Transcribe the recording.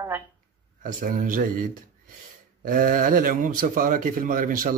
حسنا، جيد. على العموم سوف أراك في المغرب إن شاء الله.